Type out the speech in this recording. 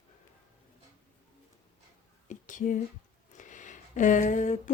2. Bu